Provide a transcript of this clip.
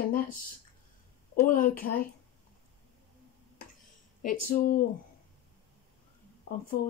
And that's all okay. It's all unfolding.